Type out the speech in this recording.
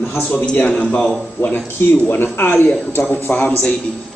Na haswa vijana ambao wana kiu, wana ari ya kutaka kufahamu zaidi.